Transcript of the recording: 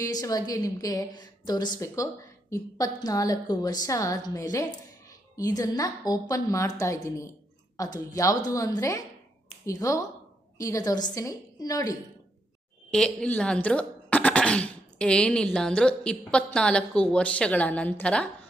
ವಿಶೇಷವಾಗಿ ನಿಮಗೆ ತೋರಿಸ್ಬೇಕು. 24 ವರ್ಷ ಆದಮೇಲೆ ಇದನ್ನು ಓಪನ್ ಮಾಡ್ತಾ ಇದ್ದೀನಿ. ಅದು ಯಾವುದು ಅಂದರೆ, ಈಗ ತೋರಿಸ್ತೀನಿ ನೋಡಿ. ಏನಿಲ್ಲ ಅಂದರೂ 24 ವರ್ಷಗಳ ನಂತರ.